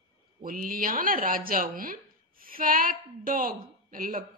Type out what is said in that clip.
ஒல்லியான ராஜாவும் fat talk, நல்ல.